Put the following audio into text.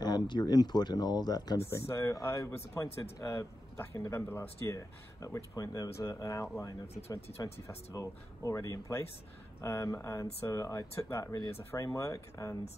And your input and all of that kind of thing. So I was appointed back in November last year, at which point there was an outline of the 2020 festival already in place. And so I took that really as a framework and